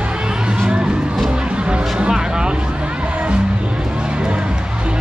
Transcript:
มากครับ